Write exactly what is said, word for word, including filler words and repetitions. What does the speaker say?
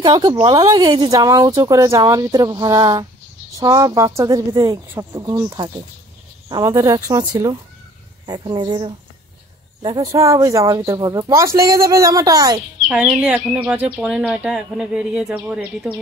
কাউকে বলা লাগে এই যে জামা উঁচু করে জামার ভিতরে ভরা, সব বাচ্চাদের ভিতরে সব গুণ থাকে। আমাদের একসময় ছিল, এখন এদেরও দেখো সব ওই জামার ভিতরে ভরবে, কষ লেগে যাবে জামাটায়। ফাইনালি এখনো বাজে পৌনে নয়টা, এখনো বেরিয়ে যাবো, রেডি তো।